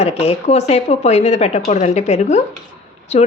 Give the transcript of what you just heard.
వరకు ఎక్కువసేపు పొయ్యి మీద పెట్టకూడదండి పెరుగు.